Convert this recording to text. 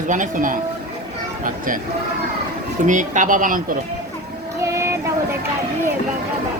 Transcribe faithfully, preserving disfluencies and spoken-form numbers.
বানাইছো না? আচ্ছা, তুমি কাবা বানান করো। K double A K B A বা কাবা।